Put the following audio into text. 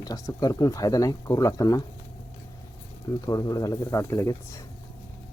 जास्त करपून फायदा नाही, करू लागतं ना. थोडं थोडं झालं तर काढते लगेच.